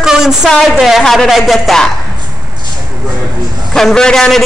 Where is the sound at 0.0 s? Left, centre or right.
Centre.